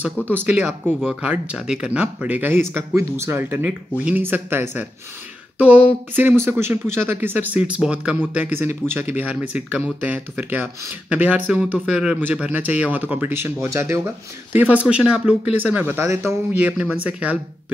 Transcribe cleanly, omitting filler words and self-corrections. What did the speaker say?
सको, तो उसके लिए आपको वर्क हार्ड ज़्यादा करना पड़ेगा ही, इसका कोई दूसरा अल्टरनेट हो ही नहीं सकता है सर। तो किसी ने मुझसे क्वेश्चन पूछा था कि सर सीट्स बहुत कम होते हैं, किसी ने पूछा कि बिहार में सीट कम होते हैं तो फिर क्या मैं बिहार से हूँ तो फिर मुझे भरना चाहिए, वहाँ तो कंपटीशन बहुत ज़्यादा होगा। तो ये फर्स्ट क्वेश्चन है आप लोगों के लिए सर, मैं बता देता हूँ, ये अपने मन से ख्याल।